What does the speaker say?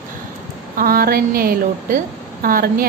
RNAയിലോട്ട് RNA.